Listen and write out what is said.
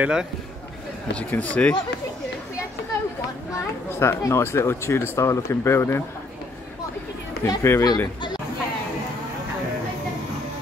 As you can see, it's that nice little Tudor style looking building, the Imperial Inn.